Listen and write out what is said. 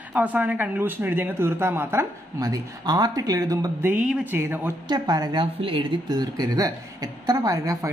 അവസാനം കൺക്ലൂഷൻ എഴുതി അങ്ങ് തീർത്താൽ മാത്രം മതി. ആർട്ടിക്കിൾ എഴുതുമ്പോൾ ദയവ് ചെയ്ത് ഒറ്റ പാരഗ്രാഫിൽ എഴുതി തീർക്കരുത്. എത്ര പാരഗ്രാഫ്.